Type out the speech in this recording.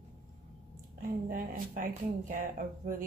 And then if I can get a really